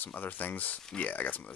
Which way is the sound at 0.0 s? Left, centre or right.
Left.